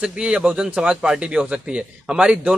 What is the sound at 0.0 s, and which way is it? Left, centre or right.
A man's voice, centre.